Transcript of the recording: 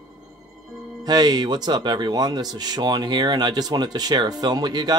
Hey, what's up everyone? This is Sean here, and I just wanted to share a film with you guys.